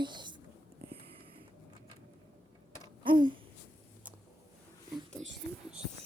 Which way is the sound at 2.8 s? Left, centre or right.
Centre.